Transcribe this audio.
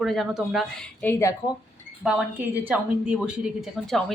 করে জানো তোমরা। এই দেখো বাবানকে এই যে চাউমিন দিয়ে বসিয়ে রেখেছি, এখন চাউমিন।